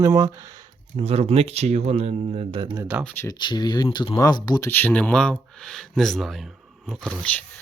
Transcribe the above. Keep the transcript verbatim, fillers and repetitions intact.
Нема. Виробник чи його не, не, не дав, чи, чи він тут мав бути, чи не мав. Не знаю. Ну, коротше.